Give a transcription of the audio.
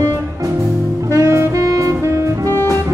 (no speech)